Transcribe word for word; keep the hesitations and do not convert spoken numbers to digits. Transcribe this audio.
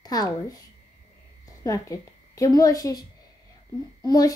Towers. Значит, ты можешь, можешь.